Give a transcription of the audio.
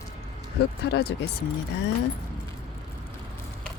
흙 털어주겠습니다.